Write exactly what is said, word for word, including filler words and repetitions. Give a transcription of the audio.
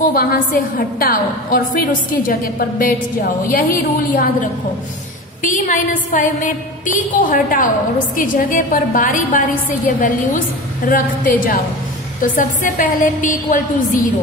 वहां से हटाओ और फिर उसकी जगह पर बैठ जाओ। यही रूल याद रखो। P minus five में P को हटाओ और उसकी जगह पर बारी बारी से ये वैल्यूज रखते जाओ। तो सबसे पहले p equal to zero.